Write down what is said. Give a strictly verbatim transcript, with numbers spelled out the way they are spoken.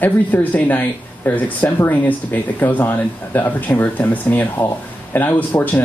Every Thursday night, there is extemporaneous debate that goes on in the upper chamber of Demosthenian Hall. And I was fortunate.